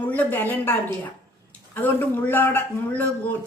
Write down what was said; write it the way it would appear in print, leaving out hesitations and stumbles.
മുള്ള് ബലം ഉണ്ടാവില്ല. അതുകൊണ്ട് മുള്ള്.